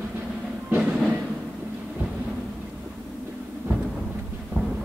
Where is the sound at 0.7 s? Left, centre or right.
Centre.